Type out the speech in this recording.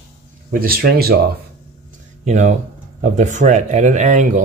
With the strings off, you know, of the fret at an angle.